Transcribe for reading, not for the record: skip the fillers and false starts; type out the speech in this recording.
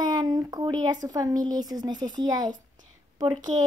Cubrir a su familia y sus necesidades, porque